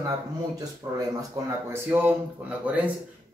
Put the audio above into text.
Muchos problemas con la cohesión, con la coherencia.